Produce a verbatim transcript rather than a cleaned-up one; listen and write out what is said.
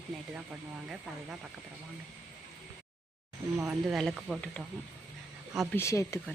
Night தான் பண்ணுவாங்க. இப்போ அதுதான் பார்க்க போகிறோம் வாங்க. நம்ம வந்து விளக்கு போட்டுட்டோம். அபிஷேகத்துக்கு.